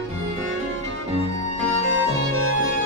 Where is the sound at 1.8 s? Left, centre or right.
Right.